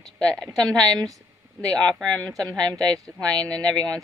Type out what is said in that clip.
But sometimes they offer them, and sometimes I just decline, and every once